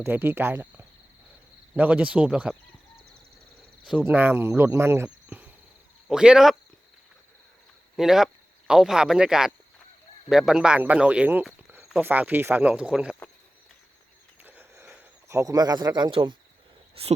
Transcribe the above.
แต่พี่กายแล้ว แล้วก็จะสูบแล้วครับ สูบน้ำลดมันครับ โอเคนะครับ นี่นะครับ เอาภาพบรรยากาศ แบบบ้านๆบ้านออกเองมาฝากพี่ฝากน้องทุกคนครับ ขอบคุณมากครับสำหรับการชม